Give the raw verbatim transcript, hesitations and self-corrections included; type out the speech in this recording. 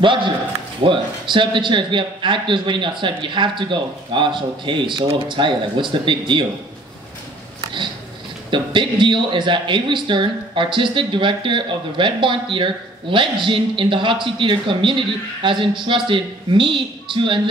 Roger! What? Set up the chairs. We have actors waiting outside. We have to go. Gosh, okay, so uptight. Like, what's the big deal? The big deal is that Avery Stern, artistic director of the Red Barn Theater, legend in the Hoxie Theater community, has entrusted me to enlist.